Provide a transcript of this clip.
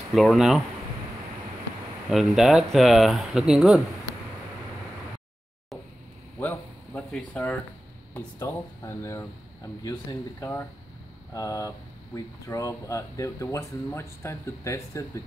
Explore now. Other than that, looking good. Well, batteries are installed and I'm using the car. We drove, there wasn't much time to test it.